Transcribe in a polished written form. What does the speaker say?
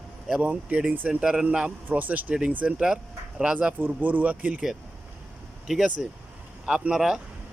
এবং ট্রেডিং সেন্টারের নাম process trading centre, Rajapur, Barua, Khilkhet. ঠিক আছে, আপনারা।